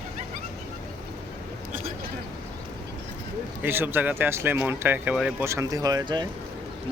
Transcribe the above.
এইসব জায়গাতে আসলে মনটা একেবারে প্রশান্তি হয়ে যায়।